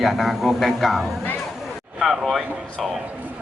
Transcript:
ญานาคร่วมได้กล่าว 562